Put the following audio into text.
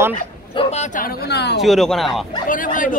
Con ba trả được con nào? Chưa được con nào à? Con em hai.